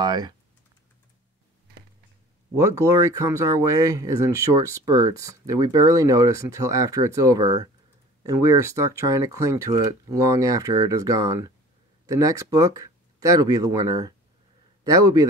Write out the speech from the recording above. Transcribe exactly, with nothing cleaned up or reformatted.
What glory comes our way is in short spurts that we barely notice until after it's over, and we are stuck trying to cling to it long after it is gone. The next book, that'll be the winner. That will be